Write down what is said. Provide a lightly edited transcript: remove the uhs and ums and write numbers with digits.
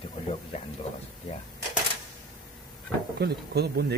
걸려 그게 안 돌아갔을 때야. 근데 거기서 뭔 얘기?